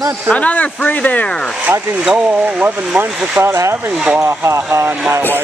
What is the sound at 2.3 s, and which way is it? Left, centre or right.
Speech, right.